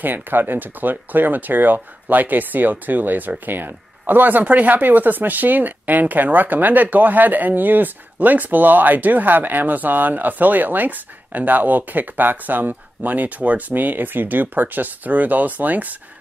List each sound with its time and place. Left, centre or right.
0.0 s speech: right